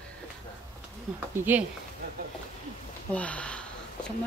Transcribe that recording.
이게 와, 정말.